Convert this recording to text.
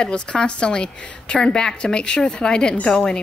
Was constantly turned back to make sure that I didn't go anywhere.